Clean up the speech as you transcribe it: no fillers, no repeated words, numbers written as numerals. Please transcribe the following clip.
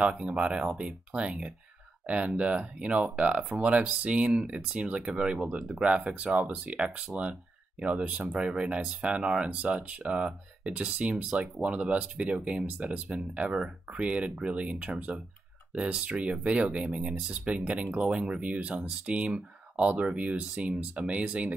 Talking about it, I'll be playing it. And, from what I've seen, it seems like a very well, the graphics are obviously excellent. You know, there's some very, very nice fan art and such. It just seems like one of the best video games that has been ever created, really, in terms of the history of video gaming. And it's just been getting glowing reviews on Steam. All the reviews seems amazing.